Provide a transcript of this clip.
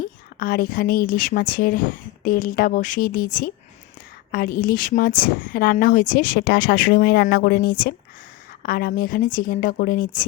আর এখানে ইলিশ মাছের তেলটা বসিয়ে দিয়েছি। আর ইলিশ মাছ রান্না হয়েছে, সেটা শাশুড়ি মাই রান্না করে নিয়েছেন, আর আমি এখানে চিকেনটা করে নিচ্ছি।